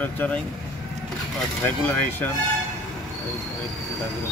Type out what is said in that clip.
Regularization.